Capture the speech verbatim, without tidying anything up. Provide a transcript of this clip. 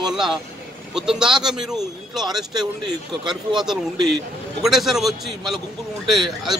వల్ల పొద్దున్న దాకా మీరు ఇంట్లో అరెస్ట్ అయి ఉండి కర్ఫ్యూ వాతావరణం ఉండి ఒకటేసారి వచ్చి మళ్ళీ గుంపులు ఉంటే అది.